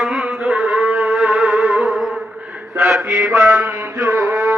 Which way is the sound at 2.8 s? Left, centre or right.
Centre.